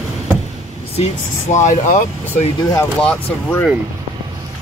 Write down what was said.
The seats slide up, so you do have lots of room.